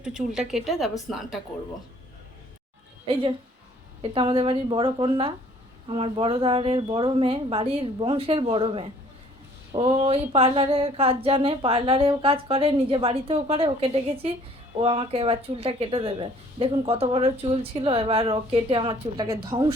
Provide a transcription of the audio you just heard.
একটু চুলটা কেটে তারপর স্নানটা করব। এই যে এটা আমাদের বাড়ির বড় কন্যা, আমার বড় দাঁড়ের বড় মেয়ে, বাড়ির বংশের বড় মেয়ে। ও ওই পার্লারের কাজ জানে, পার্লারেও কাজ করে, নিজে বাড়িতেও করে। ওকে ডেকেছি, ও আমাকে এবার চুলটা কেটে দেবে। দেখুন কত বড় চুল ছিল, এবার ও কেটে আমার চুলটাকে ধ্বংস।